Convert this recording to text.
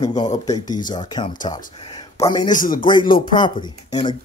We're going to update these countertops. But I mean, this is a great little property. And